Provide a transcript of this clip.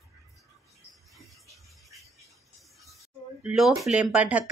लो flame पर ढक।